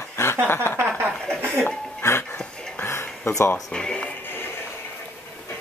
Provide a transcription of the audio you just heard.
That's awesome.